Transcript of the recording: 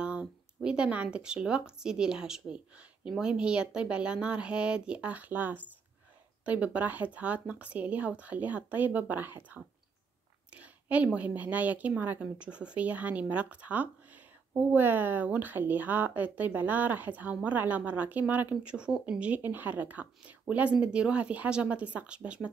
وإذا ما عندكش الوقت زيدي لها شوي. المهم هي طيب على نار هادئة خلاص، طيب براحتها، تنقصي عليها وتخليها طيب براحتها. المهم هنايا كيما راكم تشوفوا فيا هاني مرقتها ونخليها طيب على راحتها، ومرة على مرة كيما راكم تشوفوا نجي نحركها. ولازم تديروها في حاجة ما تلصقش باش ما.